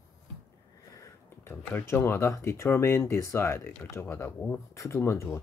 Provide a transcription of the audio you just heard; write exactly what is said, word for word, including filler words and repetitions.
결정하다, determine, decide 결정하다고. To do만 주어.